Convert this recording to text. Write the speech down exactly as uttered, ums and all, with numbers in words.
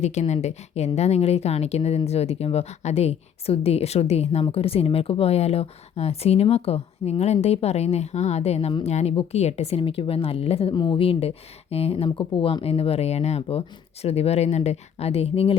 ഇരിക്കുന്നുണ്ട്. എന്താ നിങ്ങൾ ഈ കാണിക്കുന്നതെന്ന് ചോദിക്കുമ്പോൾ, അതേ ശ്രുതി ശ്രുതി നമുക്കൊരു സിനിമയ്ക്ക് പോയാലോ? സിനിമക്കോ? നിങ്ങളെന്താ ഈ പറയുന്നത്? ആ അതെ, ഞാൻ ബുക്ക് ചെയ്യട്ടെ സിനിമയ്ക്ക് പോകാൻ, നല്ല മൂവിയുണ്ട്, നമുക്ക് പോവാം എന്ന് പറയാണ്. അപ്പോൾ ശ്രുതി പറയുന്നുണ്ട്, അതെ നിങ്ങൾ.